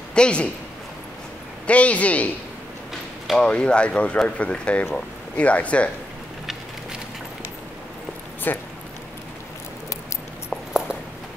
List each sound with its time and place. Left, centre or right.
0.1 s a man's voice: centre
1.7 s speech: left
3.3 s speech: centre
8.5 s speech: left